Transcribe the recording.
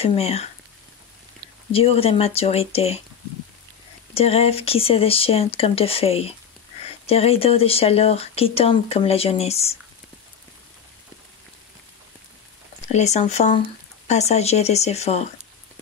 Éphémères, durs de maturité, des rêves qui se déchaînent comme des feuilles, des rideaux de chaleur qui tombent comme la jeunesse. Les enfants, passagers des efforts.